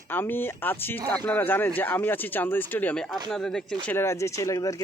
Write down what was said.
আমি আছি, আপনারা জানেন যে আমি আছি চান্দ স্টেডিয়ামে। আপনারা দেখছেন ছেলেরা, যে ছেলেদেরকে।